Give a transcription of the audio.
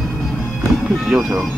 Pidgeotto.